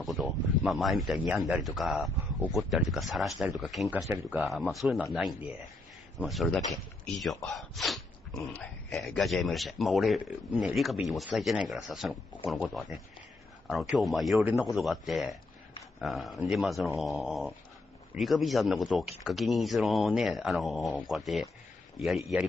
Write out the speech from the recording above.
ことを、まあ前みたいに病んだりとか、怒ったりとか、晒したりとか、喧嘩したりとか、まあそういうのはないんで、まあそれだけ、以上。うん、ガジャイムラシャ。まあ俺、ね、リカビにも伝えてないからさ、このことはね。今日まあいろいろなことがあって、うん、でまあリカビさんのことをきっかけに、ね、こうやって、やり